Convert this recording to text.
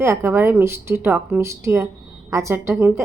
একেবারে মিষ্টি টক মিষ্টি আচারটা কিন্তু।